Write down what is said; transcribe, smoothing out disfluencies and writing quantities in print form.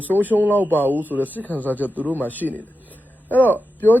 ဆုံးရှုံးလောက်ပါဘူးဆိုတဲ့စိတ်ခံစားချက်သူတို့မှာရှိနေတယ်။အဲ့တော့ပြော